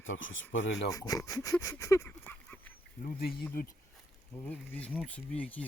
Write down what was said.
Так що з переляку. Люди їдуть, візьмуть собі якісь.